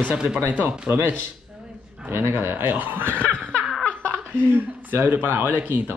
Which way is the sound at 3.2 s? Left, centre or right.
Left.